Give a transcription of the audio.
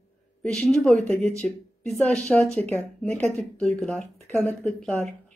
Beşinci boyuta geçip bizi aşağı çeken negatif duygular, tıkanıklıklar,